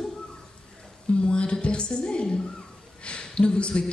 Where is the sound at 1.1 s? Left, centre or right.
Left.